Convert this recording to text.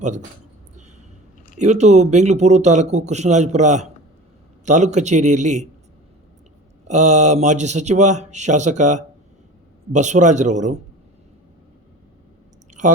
ಪದಕ. ಇವತ್ತು ಬೆಂಗಳೂರು ಪೂರ್ವ ತಾಲೂಕು ಕೃಷ್ಣರಾಜಪುರ ತಾಲೂಕು ಕಚೇರಿಯಲ್ಲಿ ಮಾಜಿ ಸಚಿವ ಶಾಸಕ ಬಸವರಾಜರವರು.